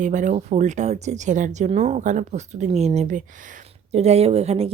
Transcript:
এবারে ও ফুলটা হচ্ছে ছেঁড়ার জন্য ওখানে প্রস্তুতি নিয়ে নেবে। তো যাই হোক, এখানে।